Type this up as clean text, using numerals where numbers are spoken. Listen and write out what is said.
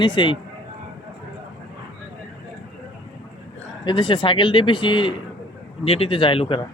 নিচেই। এদেশে সাইকেল দিয়ে বেশি ডিউটিতে যায় লোকেরা।